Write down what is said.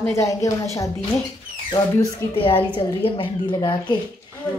में जाएंगे वहाँ शादी में, तो अभी उसकी तैयारी चल रही है मेहंदी लगा के।